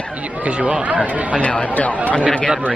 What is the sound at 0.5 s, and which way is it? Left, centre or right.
Speech, right.